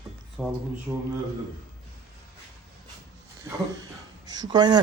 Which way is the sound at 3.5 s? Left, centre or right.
Centre.